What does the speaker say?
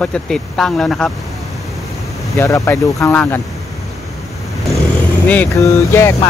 ก็จะติดตั้งแล้วนะครับ เดี๋ยวเราไปดูข้างล่างกัน นี่คือแยกม